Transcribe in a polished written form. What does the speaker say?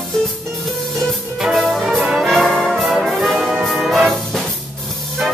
(no speech)